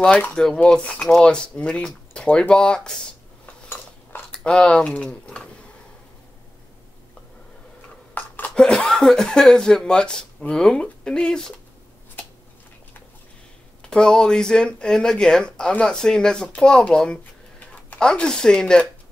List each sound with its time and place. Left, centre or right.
0.3 s speech: centre
3.6 s dishes: left
4.3 s speech: centre
8.2 s a sound: left
8.5 s speech: centre
13.8 s speech: centre